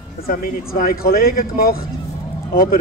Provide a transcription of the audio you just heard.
Das haben meine zwei Kollegen gemacht. Aber